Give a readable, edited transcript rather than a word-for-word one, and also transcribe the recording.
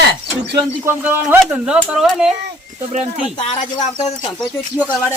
સુખ શાંતિ કામ કરવાનું હોય, ધંધો કરવો હોય ને તો પ્રેમથી. તારા જેવા આવતા હોય તો સંતોષ ચિયો કરવા.